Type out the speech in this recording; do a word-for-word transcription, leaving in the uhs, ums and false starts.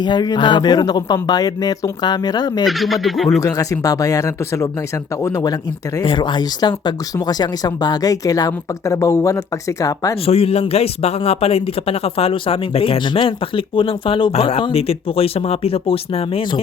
I-hire nyo na ako. Para meron akong pambayad netong camera, medyo madugo. Hulugan kasing babayaran to sa loob ng isang taon na walang interes. Pero ayos lang, pag gusto mo kasi ang isang bagay, kailangan mong pagtrabahuan at pagsikapan. So yun lang guys, baka nga pala hindi ka pa nakafollow sa aming page. Baka naman, paklik po ng follow button para updated po kayo sa mga pinopost namin. So